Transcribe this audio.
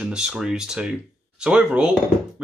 The screws too. So overall,